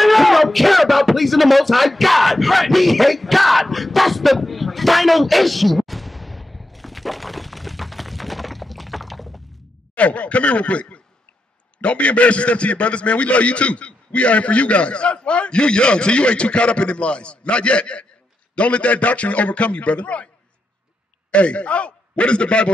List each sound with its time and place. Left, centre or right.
0.0 s a sound: centre
9.9 s a man's voice: left
21.3 s a man's voice: left